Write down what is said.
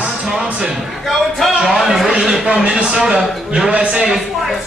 Thompson. John, originally from Minnesota, USA.